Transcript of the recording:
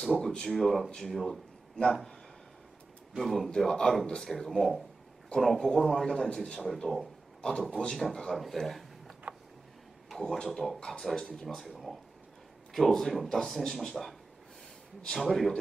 すごく重要な部分ではあるんですけれども、この心の在り方について喋るとあと5時間かかるので、ここはちょっと割愛していきますけども、今日随分脱線しました。喋る予定。